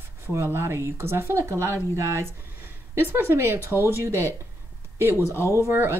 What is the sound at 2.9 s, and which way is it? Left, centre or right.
Speech, right.